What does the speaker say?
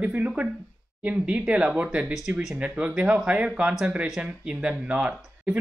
If you look at in detail about their distribution network, they have higher concentration in the north. If you